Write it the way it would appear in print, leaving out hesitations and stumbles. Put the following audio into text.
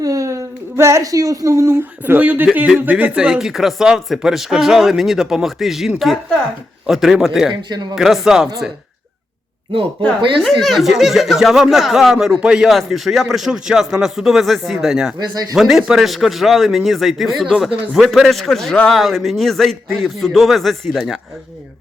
Версію основну, мою дитину закатували. Дивіться, які красавці перешкоджали мені допомогти жінки отримати Яким чином вам красавці. перешкоджали? Ну, поясніть. На Я вам на камеру поясню, що я прийшов вчасно на судове засідання. Ви зайшли Вони на судове перешкоджали мені зайти в судове. Ви на судове Ви засідання зайшли. перешкоджали мені зайти в Аж ніяк. судове засідання. Аж ніяк.